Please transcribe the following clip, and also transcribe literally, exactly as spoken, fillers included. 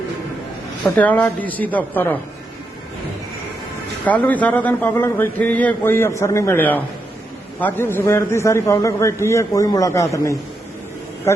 پٹیالہ ڈی سی دفتر۔ کل وی سارا دن پبلک بیٹھی رہی ہے، کوئی افسر نہیں ملیا۔ اج وی سویر دی ساری پبلک بیٹھی ہے، کوئی ملاقات نہیں۔